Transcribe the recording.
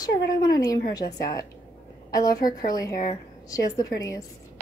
Sure what I want to name her just yet. I love her curly hair. She has the prettiest.